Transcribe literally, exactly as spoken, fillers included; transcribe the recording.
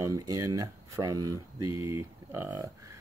In from the uh,